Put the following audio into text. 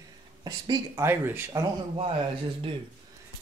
I speak Irish. I don't know why, I just do.